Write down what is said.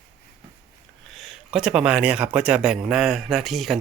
ก็จะประมาณนี้ครับ ก็จะแบ่งหน้าที่กัน